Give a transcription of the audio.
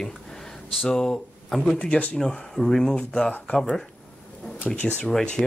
So I'm going to just remove the cover, which is right here.